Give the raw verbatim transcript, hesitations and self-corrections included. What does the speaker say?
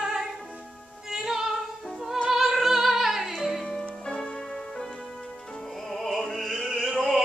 E non vorrei.